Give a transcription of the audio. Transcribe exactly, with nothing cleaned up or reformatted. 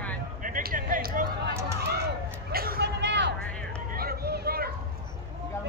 Hey, make that pay, bro. Run it out.